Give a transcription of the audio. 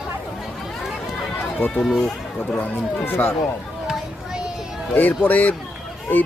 কত লোক, কত রঙিন পোশাক। এরপরে এই।